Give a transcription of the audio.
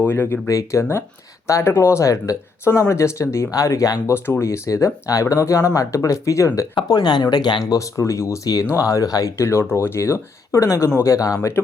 ലോയിലേക്ക് break വന്ന് താഴെ close ആയിട്ടുണ്ട്. സോ നമ്മൾ ജസ്റ്റ് എന്ത് ചെയ്യും, ആ ഒരു gang boss tool use ചെയ്ത് ഇവിടെ നോക്കി കാണാൻ മൾട്ടിപ്പിൾ FVG ഉണ്ട്. അപ്പോൾ ഞാനിവിടെ gang boss tool use ചെയ്യുന്നു. ആ ഒരു high to law draw ചെയ്തു. ഇവിടെ നിങ്ങൾക്ക് നോക്കിയാൽ കാണാൻ പറ്റും.